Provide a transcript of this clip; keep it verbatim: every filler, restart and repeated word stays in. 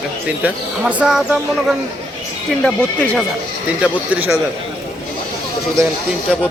তিনটা? আমার চা দাম মনে করেন তিনটা বত্রিশ হাজার। তিনটা বত্রিশ হাজার। দর্শক দেখেন, তিনটা।